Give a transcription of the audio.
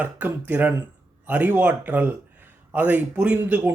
கற்கும் திறன், அறிவாற்றல், அதை புரிந்து.